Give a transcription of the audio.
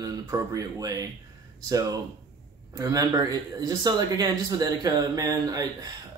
An appropriate way. So remember, just so like again, just with Etika, man, I.